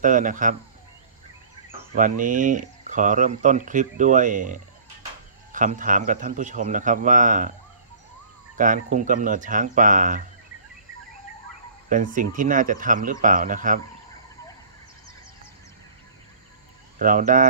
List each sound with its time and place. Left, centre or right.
0.0 s speech: centre
2.0 s speech: centre
8.5 s speech: centre
11.9 s speech: centre
17.0 s speech: centre